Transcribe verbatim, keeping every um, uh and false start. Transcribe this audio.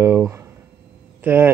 So that.